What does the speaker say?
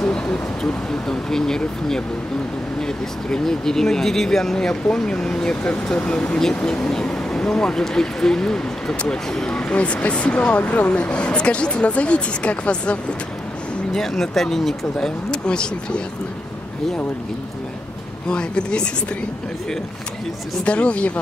Тут был дом пионеров не был, дом был на этой стороне деревянный. Ну, деревянный я помню, но мне кажется, одно время. Нет, нет, нет. Ну, может быть, войну какое-то время. Ой, спасибо вам огромное. Скажите, назовитесь, как вас зовут? Меня Наталья Николаевна. Очень приятно. А я Ольга Николаевна. Ой, вы две сестры. Ага, две сестры. Здоровья вам.